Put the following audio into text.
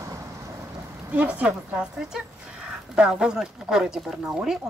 И всем здравствуйте. Да, был в городе Барнауле.